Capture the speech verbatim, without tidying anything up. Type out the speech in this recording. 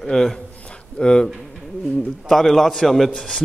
Ta relacija med